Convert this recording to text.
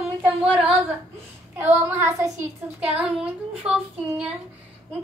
Muito amorosa. Eu amo a raça Shih Tzu porque ela é muito fofinha.